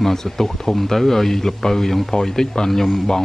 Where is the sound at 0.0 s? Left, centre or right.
Centre.